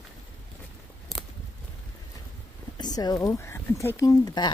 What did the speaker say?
So I'm taking the back.